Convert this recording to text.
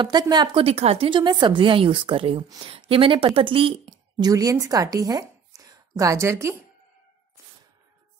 तब तक मैं आपको दिखाती हूँ जो मैं सब्जियां यूज कर रही हूँ। ये मैंने पतली जूलियंस काटी है गाजर की।